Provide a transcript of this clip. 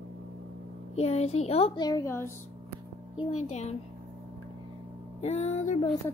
Yeah, I think, oh, there he goes. He went down. No, they're both up.